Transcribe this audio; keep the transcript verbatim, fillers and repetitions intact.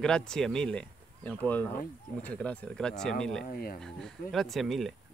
Grazie mille. Ya no puedo, Ay, muchas gracias. Grazie Ah, mille. Vaya, mire, pues. Grazie mille.